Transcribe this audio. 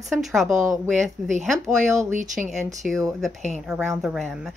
Some trouble with the hemp oil leaching into the paint around the rim.